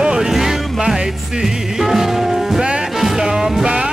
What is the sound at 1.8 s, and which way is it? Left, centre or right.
Music, centre.